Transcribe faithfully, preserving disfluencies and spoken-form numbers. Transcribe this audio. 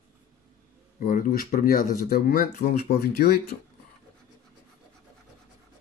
Agora duas premiadas até o momento. Vamos para o vinte e oito.